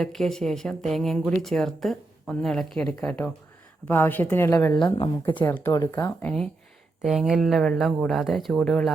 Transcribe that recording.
ഇളക്കിയ ശേഷം തേങ്ങയും കൂടി ചേർത്ത് ഒന്ന് ഇളക്കിയെടുക്കാം കേട്ടോ. അപ്പോൾ ആവശ്യത്തിനുള്ള വെള്ളം നമുക്ക് ചേർത്ത് കൊടുക്കാം. ഇനി തേങ്ങയിലുള്ള വെള്ളം കൂടാതെ ചൂടുവെള്ളം.